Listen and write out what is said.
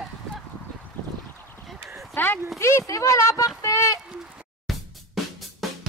5, 6, et voilà, parfait.